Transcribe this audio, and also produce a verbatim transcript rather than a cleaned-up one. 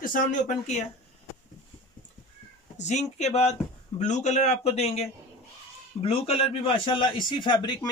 के सामने ओपन किया। जिंक के बाद ब्लू कलर आपको देंगे। ब्लू कलर भी माशाल्लाह इसी फैब्रिक में।